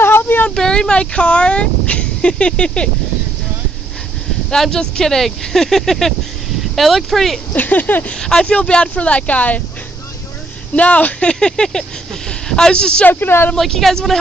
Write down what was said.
Help me unbury my car? I'm just kidding. It looked pretty. I feel bad for that guy. No. I was just joking around. I'm like, you guys want to